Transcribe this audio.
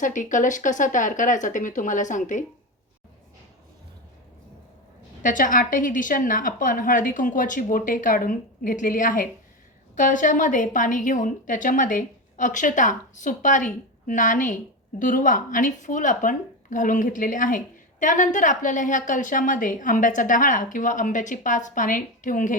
साठी कलश कसा तयार करायचा ते मी तुम्हाला सांगते. त्याच्या आठही दिशांना आपण हळदी कुंकवाची बोटे काढून घेतलेली आहेत. कलशामध्ये पाणी घेऊन त्याच्यामध्ये अक्षता, सुपारी, नाणे, दुर्वा आणि फूल आपण घालून घेतलेले आहे. त्यानंतर आपल्याला ह्या कलशामध्ये आंब्याचा डहाळा किंवा आंब्याची 5 पाने ठेवून घ्यायची.